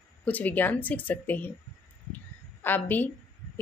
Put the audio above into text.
कुछ विज्ञान सीख सकते हैं। आप भी।